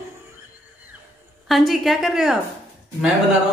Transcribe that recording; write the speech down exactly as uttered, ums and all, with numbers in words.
हाँ जी, क्या कर रहे हो आप? मैं बना रहा हूँ।